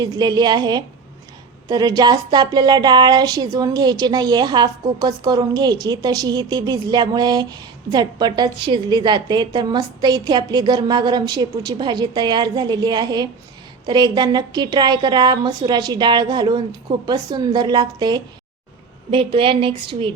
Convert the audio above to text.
शिजलेली आहे. तर जास्त आपल्याला डाळ शिजवून घ्यायची नाही आहे, हाफ कुकच करून घ्यायची. तशीही ती भिजल्यामुळे झटपटच शिजली जाते. तर मस्त इथे आपली गरमागरम शेपूची भाजी तयार झालेली आहे. तर एकदा नक्की ट्राय करा, मसुराची डाळ घालून खूपच सुंदर लागते. भेटूया नेक्स्ट व्हिडिओ.